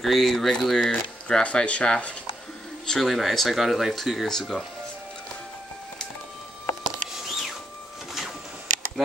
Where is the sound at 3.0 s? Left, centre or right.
Centre.